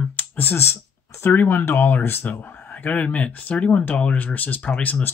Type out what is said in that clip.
This is $31 though. I gotta admit, $31 versus probably some of the